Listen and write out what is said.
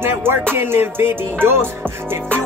Networking and videos. If you